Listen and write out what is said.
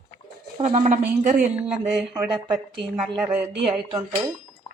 അപ്പോൾ നമ്മുടെ മീൻകറി എല്ലാം ഇവിടെ പറ്റി നല്ല റെഡി ആയിട്ടുണ്ട്.